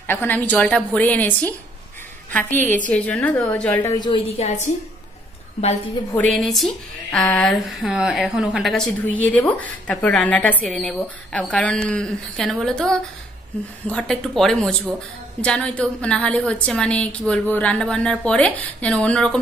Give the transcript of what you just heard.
এখন আমি জলটা ভরে এনেছি, হাঁপিয়ে গেছি এর জন্য। তো জলটা ওই যে ওইদিকে আছে, বালতিতে ভরে এনেছি। আর এখন ওখানটার কাছে ধুইয়ে দেবো, তারপর রান্নাটা সেরে নেব। কারণ কেন বলো তো, ঘরটা একটু পরে মুছবো, জানোই তো, নাহলে হচ্ছে মানে কি বলবো, রান্না বান্নার পরে যেন অন্যরকম।